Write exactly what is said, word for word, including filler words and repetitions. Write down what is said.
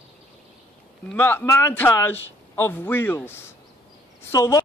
Mo- montage of wheels. So long.